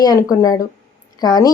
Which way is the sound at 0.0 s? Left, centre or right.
Centre.